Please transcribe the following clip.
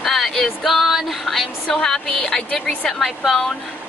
Is gone. I am so happy. I did reset my phone.